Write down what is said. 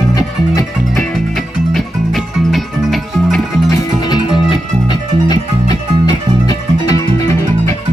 (no speech)